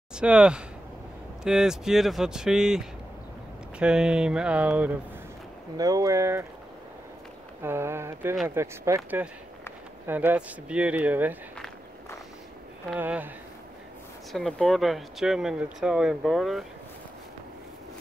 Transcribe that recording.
So, this beautiful tree came out of nowhere. I didn't expect it, and that's the beauty of it. It's on the border, German-Italian border.